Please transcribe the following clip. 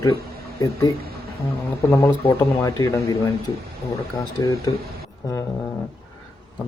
എത്തി. അപ്പം നമ്മൾ സ്പോട്ടൊന്ന് മാറ്റിയിടാൻ തീരുമാനിച്ചു. അവിടെ കാസ്റ്റ് ചെയ്തിട്ട്.